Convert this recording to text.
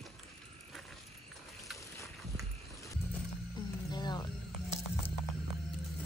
Ừ, đây rồi.